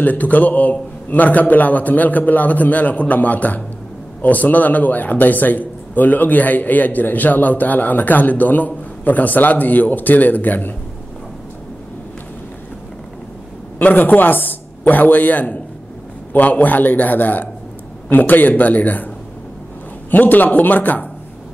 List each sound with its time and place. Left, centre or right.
0.0 s a man's voice: left
13.7 s a man's voice: left
20.1 s a man's voice: left